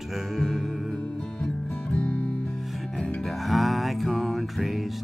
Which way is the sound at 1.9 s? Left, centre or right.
Left.